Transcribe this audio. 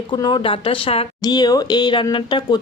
কোনো ডাঁটা শাক দিয়েও এই রান্নাটা।